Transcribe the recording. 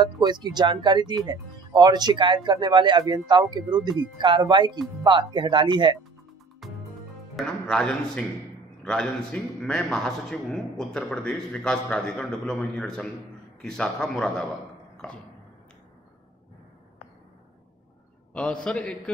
को इसकी जानकारी दी है और शिकायत करने वाले अभियंताओं के विरुद्ध ही कार्रवाई की बात कह डाली है। नाम राजन सिंह, मैं महासचिव हूँ उत्तर प्रदेश विकास प्राधिकरण डिप्लोमा इंजीनियर संघ की शाखा मुरादाबाद का। सर, एक।